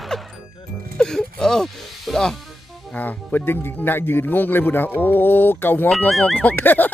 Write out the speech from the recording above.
เออ พุ่นอ่ะ เพิ่นยังยืนงงเลยพุ่นนะ โอ้ เกาหัวงอกงอกงอก